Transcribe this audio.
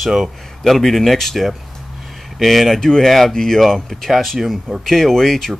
So that'll be the next step. And I do have the potassium or KOH or